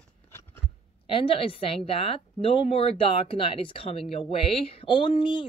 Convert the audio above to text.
Angel is saying that no more dark night is coming your way. Only